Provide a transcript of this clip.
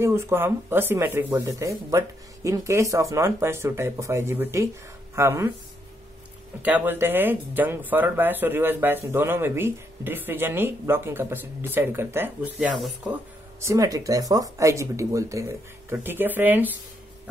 उसको हम असिमेट्रिक बोलते थे, but in case of non punch through type of IGBT हम क्या बोलते हैं, फॉरवर्ड बायस और रिवर्स बायस दोनों में भी ड्रिफ्ट रीजन ही blocking capacity decide करता है, इसलिए हम उसको symmetric type of IGBT बोलते हैं। तो ठीक है फ्रेंड्स,